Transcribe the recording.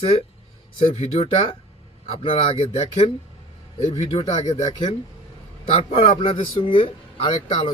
সেই ভিডিওটা আপনারা আগে দেখেন, এই ভিডিওটা আগে দেখেন, তারপর আপনাদের সঙ্গে আরেকটা আলোচনা।